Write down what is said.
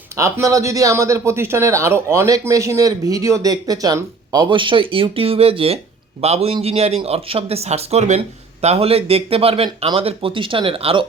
আপনারা যদি আমাদের প্রতিষ্ঠানের আরও অনেক মেশিনের ভিডিও দেখতে চান, অবশ্যই ইউটিউবে যে বাবু ইঞ্জিনিয়ারিং ওয়ার্কশপ দিয়ে সার্চ করবেন, তাহলে দেখতে পারবেন আমাদের প্রতিষ্ঠানের আরও।